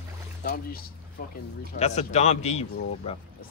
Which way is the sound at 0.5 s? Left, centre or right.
Left.